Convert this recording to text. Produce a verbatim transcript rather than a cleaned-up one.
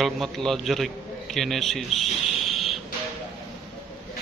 Helmet Laser Genesis.